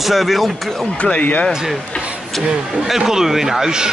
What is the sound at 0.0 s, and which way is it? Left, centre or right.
Speech, centre.